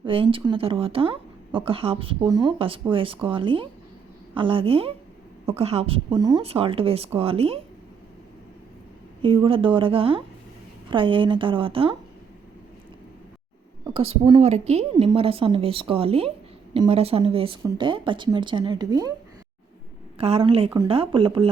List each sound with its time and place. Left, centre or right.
0.0 s speech: right
9.2 s speech: right
13.8 s speech: right
20.1 s speech: right